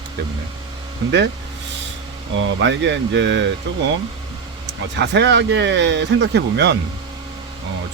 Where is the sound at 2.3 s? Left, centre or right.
Right.